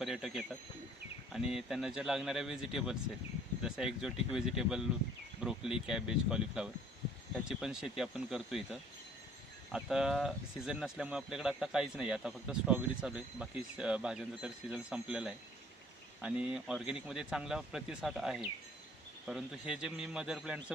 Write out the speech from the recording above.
पर्यटक येतात आणि त्यांना ज्या लागणाऱ्या व्हेजिटेबल्स आहेत, जसं exotic vegetable, broccoli, cabbage, cauliflower, ह्याची पण शेती आपण करतो इथं. आता सीझन नसल्यामुळे आपल्याकडे आता काहीच नाही, आता फक्त स्ट्रॉबेरी चालू आहे, बाकी भाज्यांचा तर सीझन संपलेला आहे. आणि ऑर्गॅनिकमध्ये चांगला प्रतिसाद आहे, परंतु हे जे मी मदर प्लांटचं